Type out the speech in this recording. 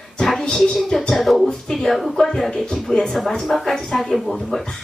자기 시신조차도 오스트리아 의과대학에 기부해서 마지막까지 자기의 모든 걸 다.